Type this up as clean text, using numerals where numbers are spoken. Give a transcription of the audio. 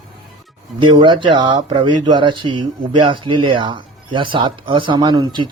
देवळाच्या प्रवेशद्वाराशी उभ्या असलेल्या या सात असमान उंचीच्या.